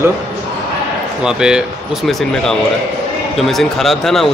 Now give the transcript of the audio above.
वहाँ पे उस मशीन में काम हो रहा है। जो मशीन ख़राब था ना।